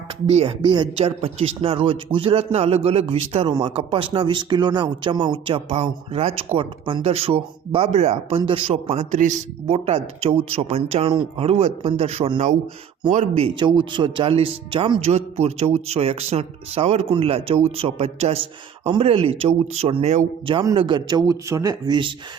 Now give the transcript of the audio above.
8/2/2025ના રોજ ગુજરાતના અલગ અલગ વિસ્તારોમાં કપાસના 20 કિલોના ઊંચામાં ઊંચા ભાવ: રાજકોટ 1500, બાબરા 1535, બોટાદ 1495, હળવદ 1509, મોરબી 1440, જામજોધપુર 1461, સાવરકુંડલા 1450, અમરેલી 1490, જામનગર 1420.